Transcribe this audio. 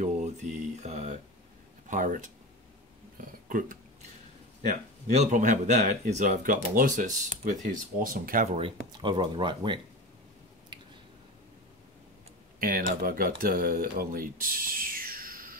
The pirate group. Now, the other problem I have with that is that I've got Molossus with his awesome cavalry over on the right wing. And I've got only